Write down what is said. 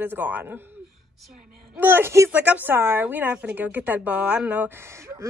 Is gone. Sorry, man. Look, he's like, I'm sorry. We're not gonna go get that ball. I don't know.